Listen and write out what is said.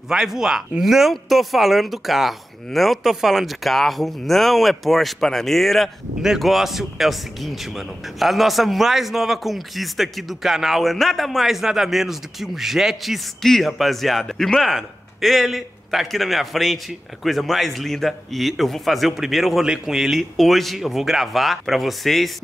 Vai voar. Não tô falando do carro, não tô falando de carro, não é Porsche Panamera. O negócio é o seguinte, mano. A nossa mais nova conquista aqui do canal é nada mais, nada menos do que um jet ski, rapaziada. E, mano, ele tá aqui na minha frente, a coisa mais linda. E eu vou fazer o primeiro rolê com ele hoje. Eu vou gravar pra vocês.